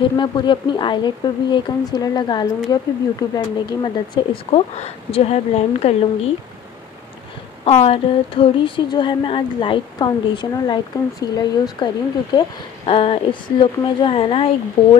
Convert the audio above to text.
फिर मैं पूरी अपनी आईलिड पे भी ये कंसीलर लगा लूँगी और फिर ब्यूटी ब्लेंडर की मदद से इसको जो है ब्लेंड कर लूँगी। और थोड़ी सी जो है मैं आज लाइट फाउंडेशन और light concealer use कर रही हूँ, क्योंकि इस लुक में जो है ना एक बोल्ड।